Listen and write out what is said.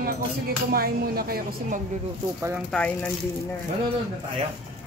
Ako, sige, kumain muna kayo kasi magluluto pa lang tayo ng dinner. Manonood na tayo.